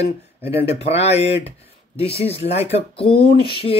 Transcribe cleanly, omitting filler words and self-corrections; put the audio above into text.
And then they fry it. This is like a cone shape.